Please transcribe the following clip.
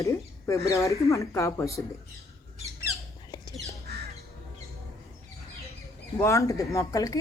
ఫిబ్రవరికి మనకు కాపు వస్తుంది. బాగుంటుంది మొక్కలకి.